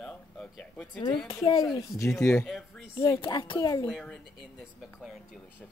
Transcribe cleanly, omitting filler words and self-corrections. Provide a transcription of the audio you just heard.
No? Okay. But today I'm gonna try to GTA. Every Yeah, single Kelly. McLaren in this McLaren dealership.